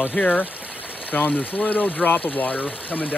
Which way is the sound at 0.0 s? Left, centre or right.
Left.